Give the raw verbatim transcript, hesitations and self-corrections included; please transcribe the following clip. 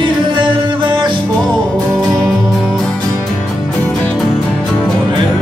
Elversbo.